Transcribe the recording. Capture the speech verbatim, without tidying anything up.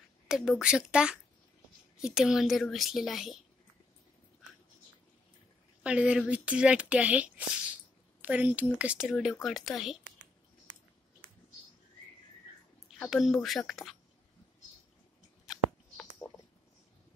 तर बघू शकता इथे मांजर बसलेलं आहे. मला जर भीतीच वाटते आहे, परंतु मी कसं तरी व्हिडिओ काढतो आहे. आपण बघू शकता.